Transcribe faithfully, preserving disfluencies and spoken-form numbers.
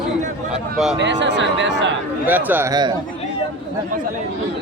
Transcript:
হাত পা বেচা। বেচা, হ্যাঁ।